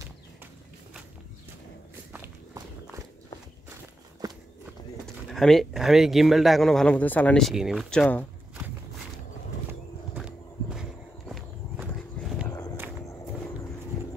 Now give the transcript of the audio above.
আমি গিম্বেলটা এখনো ভালো মতো চালানো শিখিনি, বুঝছো?